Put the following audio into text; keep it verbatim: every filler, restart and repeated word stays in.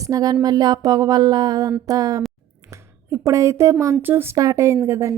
కానీ మళ్ళీ ఆ పొగ వల్ల అదంతా. ఇప్పుడైతే మంచు స్టార్ట్ అయింది కదండి.